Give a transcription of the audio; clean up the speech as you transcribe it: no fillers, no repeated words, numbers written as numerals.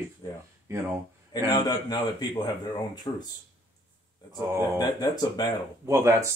Yeah. You know. And now that people have their own truths, that's a battle. Well, that's.